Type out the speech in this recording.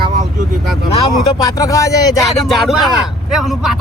આવજો દેતા તમે. ના, હું તો પાત્રો ખાવા જાય, જાડુ જાડુ ખાવા. એ હું.